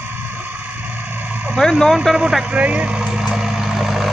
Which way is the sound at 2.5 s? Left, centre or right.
Centre.